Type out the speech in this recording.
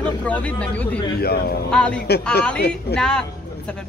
Bila providna, ljudi. Jao. Ali na crveno.